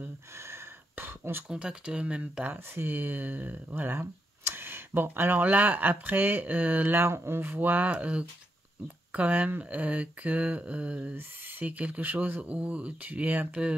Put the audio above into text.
On se contacte même pas, c'est voilà. Bon, alors là, après, là, on voit quand même que c'est quelque chose où tu es un peu.